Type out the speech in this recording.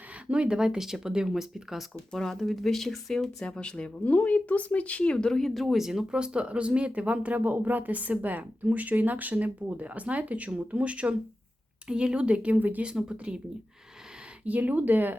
Ну і давайте ще подивимось підказку, пораду від вищих сил, це важливо. Ну і туз мечів, дорогі друзі. Ну просто, розумієте, вам треба обрати себе, тому що інакше не буде. А знаєте чому? Тому що є люди, яким ви дійсно потрібні. Є люди,